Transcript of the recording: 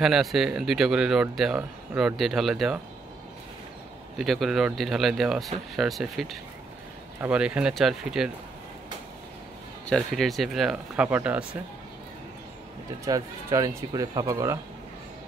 এখানে আছে দুইটা করে রড দেওয়া, রড দিয়ে ঢালাই দেওয়া, দুইটা করে রড দিয়ে ঢালাই দেওয়া আছে 4.5 ফিট। আবার এখানে 4 ফিটের যে ফাঁপাটা আছে, এটা 4 ইঞ্চি করে ফাঁপা করা।